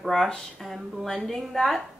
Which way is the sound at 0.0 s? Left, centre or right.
Centre.